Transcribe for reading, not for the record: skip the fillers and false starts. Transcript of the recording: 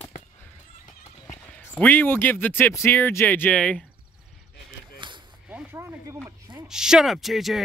We will give the tips here, JJ. Well, I'm trying to give him a chance. Shut up, JJ.